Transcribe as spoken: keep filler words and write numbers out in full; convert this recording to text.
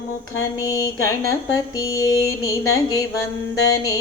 ಮುಖನೇ ಗಣಪತಿಯೇ ನಿನಗೆ ವಂದನೆ.